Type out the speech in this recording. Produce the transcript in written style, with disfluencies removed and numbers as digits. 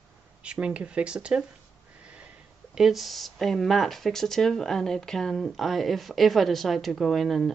Schmincke Fixative. It's a matte fixative, and it can, if I decide to go in and